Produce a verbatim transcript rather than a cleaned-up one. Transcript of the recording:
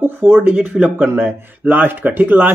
Four digit fill up करना है last का, ठीक। लास्ट।